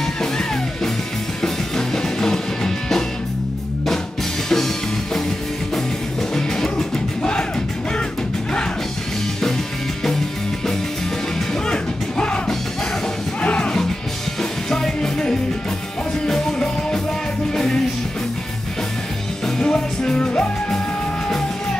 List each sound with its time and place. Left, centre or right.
0.0 s music: centre
4.5 s music: centre
6.3 s music: centre
11.6 s music: centre
16.5 s music: centre
19.4 s music: centre